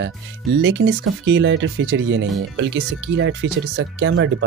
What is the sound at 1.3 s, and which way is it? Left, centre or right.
Speech, right.